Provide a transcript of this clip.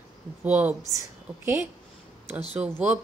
Verbs. Okay, so verb.